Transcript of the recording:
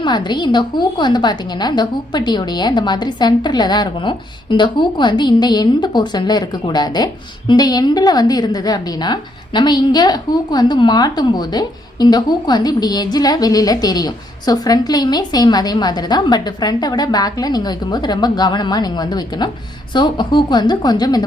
மாதிரி இந்த ஹூக் வந்து பார்த்தீங்கன்னா இந்த ஹூக் பட்டியோடைய இந்த மாதிரி சென்டரில் தான் இருக்கணும். இந்த ஹூக் வந்து இந்த எண்டு போர்ஷனில் இருக்கக்கூடாது. இந்த எண்டில் வந்து இருந்தது அப்படின்னா நம்ம இங்கே ஹூக் வந்து மாட்டும் போது இந்த ஹூக் வந்து இப்படி எஜ்ஜில் வெளியில் தெரியும். ஸோ ஃப்ரண்ட்லேயுமே சேம் அதே மாதிரி தான். பட் ஃப்ரண்ட்டை விட பேக்கில் நீங்கள் வைக்கும்போது ரொம்ப கவனமாக நீங்கள் வந்து வைக்கணும். ஸோ ஹூக் வந்து கொஞ்சம் இந்த